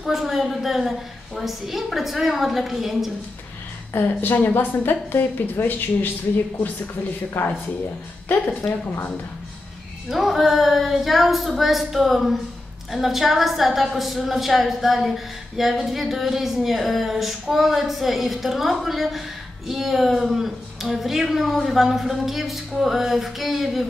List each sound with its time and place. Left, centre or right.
0.0 s a woman's voice: centre
3.9 s a woman's voice: left
7.3 s speech: left
10.0 s a woman's voice: centre